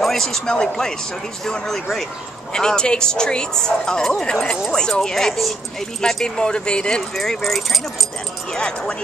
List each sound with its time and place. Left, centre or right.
0.0 s a woman's voice: centre
7.2 s speech: centre
8.5 s a woman's voice: centre